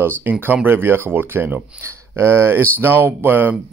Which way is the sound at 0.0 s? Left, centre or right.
Right.